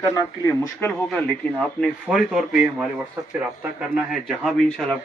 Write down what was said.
करना आपके लिए मुश्किल होगा, लेकिन आपने फौरी तौर पे हमारे व्हाट्सएप पे राब्ता करना है। जहां भी इंशाल्लाह।